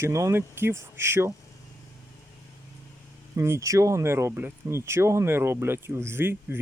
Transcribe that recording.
Чиновників що? Нічого не роблять, нічого не роблять.